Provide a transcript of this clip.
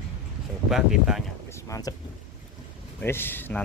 Coba kita nyalwis mancep. Wis.